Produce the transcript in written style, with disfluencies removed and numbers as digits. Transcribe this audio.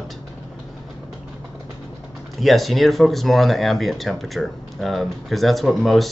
Yes, you need to focus more on the ambient temperature, because that's what most